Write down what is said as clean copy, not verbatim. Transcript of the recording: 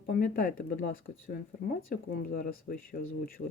Пам'ятайте, будь ласка, цю інформацію, яку вам зараз вище озвучили.